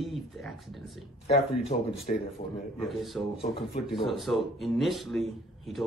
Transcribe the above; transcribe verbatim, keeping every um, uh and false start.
Leave the accident scene. After you told me to stay there for a minute. Yes. Okay, so So conflicting orders. So, so initially he told.